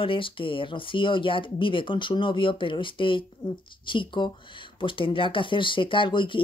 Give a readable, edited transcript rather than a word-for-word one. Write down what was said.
Que Rocío ya vive con su novio, pero este chico pues tendrá que hacerse cargo. Y